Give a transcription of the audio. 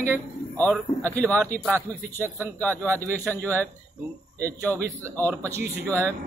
और अखिल भारतीय प्राथमिक शिक्षक संघ का जो है अधिवेशन जो है 24 और 25 जो है।